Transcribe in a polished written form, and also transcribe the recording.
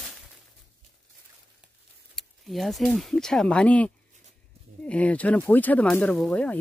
야생차 많이, 예, 저는 보이차도 만들어 보고요.